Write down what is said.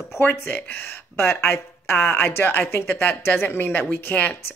Supports it. But I think that that doesn't mean that we can't.